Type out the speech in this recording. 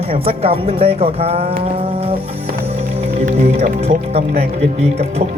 แหมสักกำนึ่งได้ก่อครับ ยินดีกับทุกตำแหน่ง ยินดีกับทุก